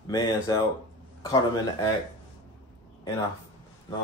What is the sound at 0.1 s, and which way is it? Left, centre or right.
Speech, centre.